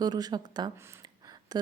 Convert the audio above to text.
करू शकता. तर.